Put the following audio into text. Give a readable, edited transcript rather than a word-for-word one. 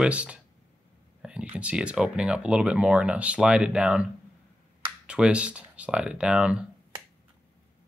Twist, and you can see it's opening up a little bit more. Now slide it down, twist, slide it down.